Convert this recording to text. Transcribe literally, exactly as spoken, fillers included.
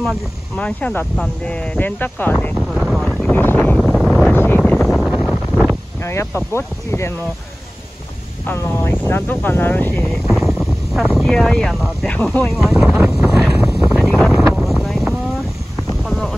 満車だったんで、レンタカーで来るのは厳しいらしいです。やっぱぼっちでもあのなんとかなるし、助け合いやなって思いました。ありがとうございます。この